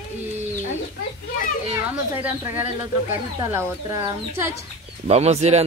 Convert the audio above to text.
Y vamos a ir a entregar el otro carrito a la otra muchacha. Vamos a ir a